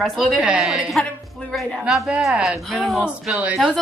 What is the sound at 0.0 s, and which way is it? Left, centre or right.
Speech, centre.